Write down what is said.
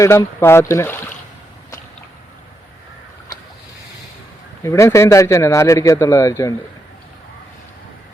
ഇടാൻ പാകത്തിന്. ഇവിടെയും സെയിം താഴ്ച തന്നെ, 4 അടിക്കകത്തുള്ള താഴ്ചയുണ്ട്.